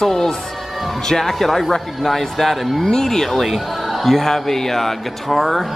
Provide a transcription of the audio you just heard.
Axl's jacket, I recognize that immediately. You have a guitar.